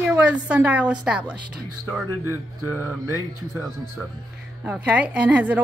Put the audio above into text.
Year was Sundial established? We started it May 2007. Okay, and has it